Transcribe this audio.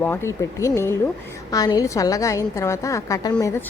Bottle పెట్టి నీళ్ళు, ఆ నీళ్ళు చల్లగా అయిన తర్వాత ఆ కర్టన్ మీద.